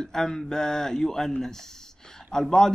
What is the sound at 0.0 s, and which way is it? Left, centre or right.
A man's voice, centre.